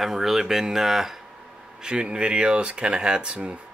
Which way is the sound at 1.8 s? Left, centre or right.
Right.